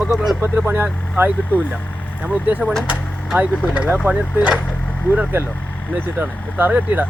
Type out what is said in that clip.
നമുക്ക് എളുപ്പത്തിൽ പണി ആയി കിട്ടൂല, നമ്മൾ ഉദ്ദേശ പണി ആയി കിട്ടൂല. വേറെ പണിയെടുത്ത് വീടിറക്കല്ലോ എന്ന് വെച്ചിട്ടാണ് തറ കെട്ടിയിടാ.